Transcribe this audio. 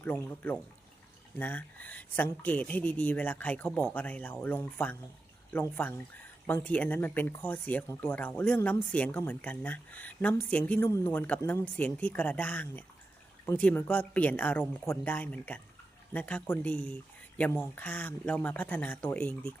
ลงลดลง นะ สังเกตให้ดีๆ เวลาใครเขาบอกอะไรเราลองฟัง ลองฟัง บางทีอันนั้นมันเป็นข้อเสียของตัวเรา เรื่องน้ำเสียงก็เหมือนกันนะ น้ำเสียงที่นุ่มนวลกับน้ำเสียงที่กระด้างเนี่ย บางทีมันก็เปลี่ยนอารมณ์คนได้เหมือนกัน นะคะ คนดีอย่ามองข้ามเรามาพัฒนาตัวเองดี